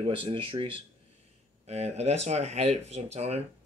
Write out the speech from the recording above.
Midwest Industries, and that's how I had it for some time.